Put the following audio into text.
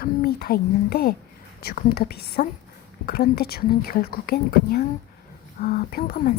현미 다 있는데 조금 더 비싼? 그런데 저는 결국엔 그냥 평범한.